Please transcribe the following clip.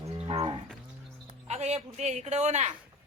अगं ये फुटे, इकडं हो ना.